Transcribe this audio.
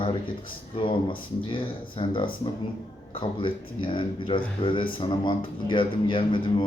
Hareket kısıtlı olmasın diye sen de aslında bunu kabul ettin yani biraz böyle sana mantıklı geldi mi gelmedi mi?